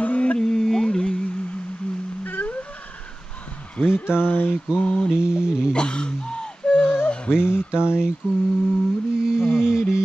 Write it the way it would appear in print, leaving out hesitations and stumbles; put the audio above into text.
Witai kuriri, witai kuriri.